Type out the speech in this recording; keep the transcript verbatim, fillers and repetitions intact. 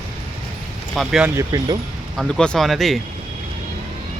పంపించమని చెప్పిండు. అందుకోసం అనేది.